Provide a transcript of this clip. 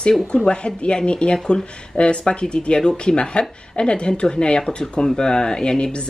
وكل واحد يعني ياكل سباكيتي ديالو كيما حب. أنا دهنته هنايا قلت لكم يعني.